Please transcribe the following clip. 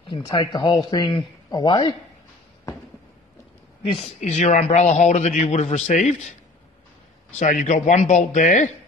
You can take the whole thing away. This is your umbrella holder that you would have received. So you've got one bolt there.